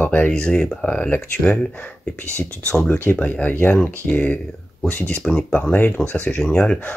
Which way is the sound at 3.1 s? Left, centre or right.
Centre.